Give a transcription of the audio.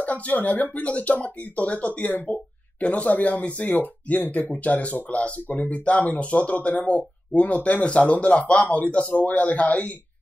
Canciones, habían pilas de chamaquitos de estos tiempos que no sabían mis hijos, tienen que escuchar esos clásicos. Lo invitamos y nosotros tenemos unos temas, el Salón de la Fama, ahorita se lo voy a dejar ahí.